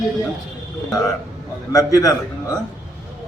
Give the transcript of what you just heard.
లబ్ధిదారులు.